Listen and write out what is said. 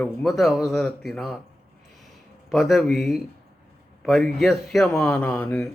உமது அவசரத்தினால் பதவி பர்யஸ்யமானானு.